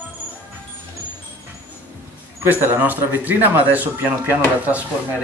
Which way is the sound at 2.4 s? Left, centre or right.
Right.